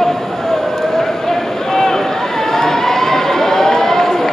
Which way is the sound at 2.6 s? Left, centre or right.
Centre.